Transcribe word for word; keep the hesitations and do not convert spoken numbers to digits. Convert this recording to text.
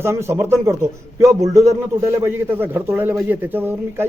आम्ही समर्थन करतो. किंवा बुलडोजरनं तोडायला पाहिजे की त्याचं घर तोडायला पाहिजे, त्याच्यावर मी काही.